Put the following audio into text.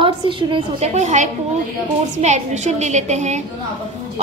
बहुत से स्टूडेंट्स होते हैं कोई हाई कोर्स में एडमिशन ले लेते हैं।